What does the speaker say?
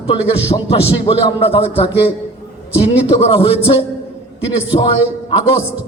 ছাত্রলীগের সন্ত্রাসী বলে আমরা যাকে চিহ্নিত করা হয়েছে, তিনি 6 আগস্ট।